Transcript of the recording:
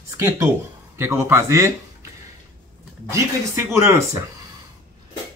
Esquentou. O que é que eu vou fazer? Dica de segurança.